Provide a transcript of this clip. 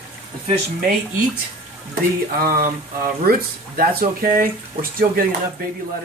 The fish may eat the roots. That's okay. We're still getting enough baby lettuce.